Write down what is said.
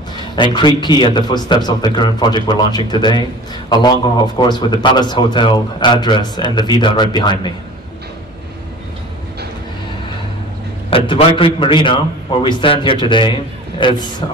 And Creek Quay at the footsteps of the current project we're launching today, along, of course, with the Palace Hotel address and the Vida right behind me. At Dubai Creek Marina, where we stand here today, it's